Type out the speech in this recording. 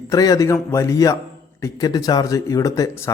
ഇത്രയധികം വലിയ ticket charge ഇവിടുത്തെ.